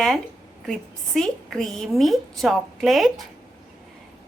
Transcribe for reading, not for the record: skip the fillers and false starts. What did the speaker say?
And crispy creamy chocolate.